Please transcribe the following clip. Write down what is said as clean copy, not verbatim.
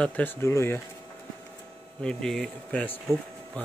Tes dulu ya. Ini di Facebook.